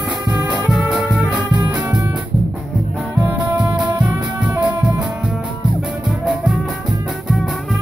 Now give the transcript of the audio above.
(no speech)